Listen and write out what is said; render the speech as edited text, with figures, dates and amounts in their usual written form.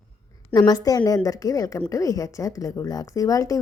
నమస్తే అండి అందరికీ, welcome to VHR Telugu vlogs. ఇవాళ.